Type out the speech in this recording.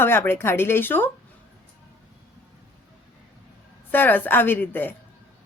હવે આપણે ખાડી લઈશું. સરસ, આવી રીતે.